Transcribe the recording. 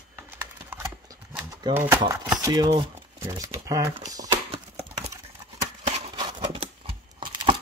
So here we go, pop the seal. Here's the packs.